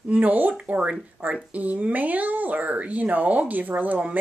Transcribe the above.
note or an email or, you know, give her a little